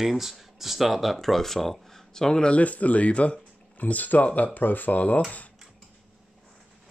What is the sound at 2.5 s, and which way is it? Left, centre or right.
Speech, left.